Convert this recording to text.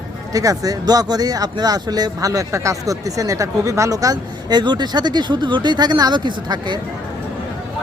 ঠিক আছে, দোয়া করি আপনারা আসলে ভালো একটা কাজ করতেছেন, এটা খুবই ভালো কাজ। এই রুটির সাথে কি শুধু রুটিই থাকে না আরো কিছু থাকে?